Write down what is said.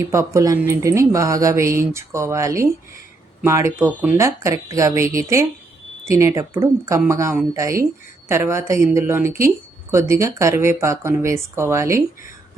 ఈ పప్పులన్నింటినీ బాగా వేయించుకోవాలి. మాడిపోకుండా కరెక్ట్గా వేగితే తినేటప్పుడు కమ్మగా ఉంటాయి. తర్వాత ఇందులోనికి కొద్దిగా కరివేపాకును వేసుకోవాలి.